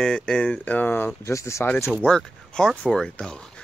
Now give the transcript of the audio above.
And just decided to work hard for it, though.